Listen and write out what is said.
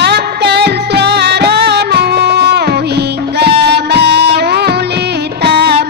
Suaramu hingga maulita.